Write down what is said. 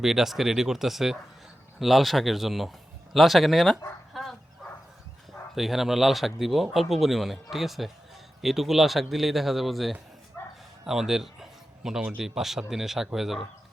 Bed আজকে ready করতেছে লাল শাকের জন্য। লাল শাকের নাকি না? তো এখানে আমরা লাল শাক দিব অল্প পরিমাণে, ঠিক আছে? এইটুকু লাল শাক দিলেই দেখা যাবে যে আমাদের মোটামুটি 5-7 দিনের শাক হয়ে যাবে।